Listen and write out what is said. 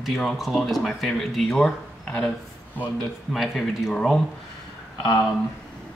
Dior Homme Cologne is my favorite Dior out of, well, my favorite Dior Homme.